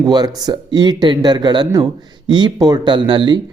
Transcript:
Works ಈ ಟೆಂಡರ್ಗಳನ್ನು ಈ ಪೋರ್ಟಲ್ನಲ್ಲಿ.